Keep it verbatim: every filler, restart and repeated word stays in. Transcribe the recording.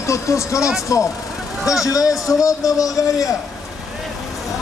От турско робство! Да живее свободна България!